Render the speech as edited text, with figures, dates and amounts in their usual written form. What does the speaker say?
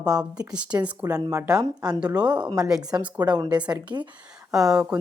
బాబుది Christian school అనమాట. అందులో మళ్ళీ ఎగ్జామ్స్ కూడా ఉండేసరికి.